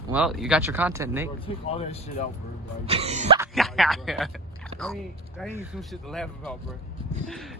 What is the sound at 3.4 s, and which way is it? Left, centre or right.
Speech, centre.